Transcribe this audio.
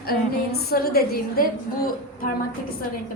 Örneğin sarı dediğimde bu parmaktaki sarı renkle.